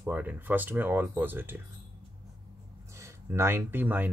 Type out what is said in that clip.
Quadrant first में all positive, 90 minus.